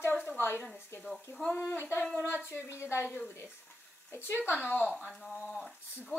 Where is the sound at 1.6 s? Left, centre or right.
Left.